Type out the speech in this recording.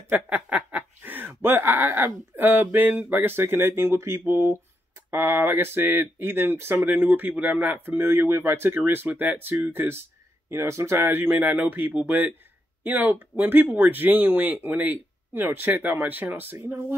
But I've been, like I said, connecting with people. Like I said, even some of the newer people that I'm not familiar with, I took a risk with that too, because, you know, sometimes you may not know people, but, you know, when people were genuine, when they, you know, checked out my channel, I said, you know what?